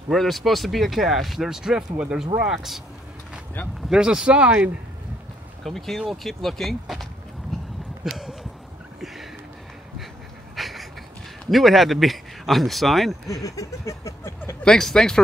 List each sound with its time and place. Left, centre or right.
0.1 s speech: centre
3.9 s speech: centre
5.6 s speech: centre
7.5 s livestock: centre
8.0 s a sound: centre
10.5 s a sound: centre
11.5 s speech: centre
13.3 s a sound: left
14.6 s speech: centre